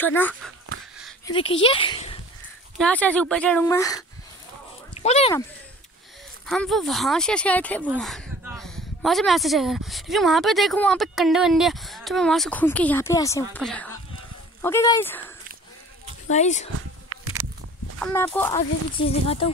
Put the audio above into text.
ना ये देखिए, ये यहाँ से ऐसे ऊपर चढ़ूंगा। वो देखिए ना, हम वो वहाँ से ऐसे आए थे, वो वहाँ से मैं ऐसे चढ़, लेकिन वहाँ पे देखो वहाँ पे कंडे वंडे, तो मैं वहाँ से घूम के यहाँ पे ऐसे ऊपर। ओके गाइस, अब मैं आपको आगे की चीज़ दिखाता हूँ।